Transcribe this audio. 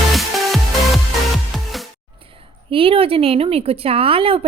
ఈరోజు నేను మీకు చాలా